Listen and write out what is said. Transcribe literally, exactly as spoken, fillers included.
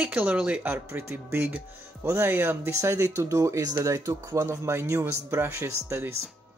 Particularly are pretty big. What I um, decided to do is that I took one of my newest brushes that is